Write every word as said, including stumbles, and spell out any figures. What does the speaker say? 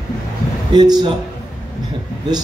It's uh, this.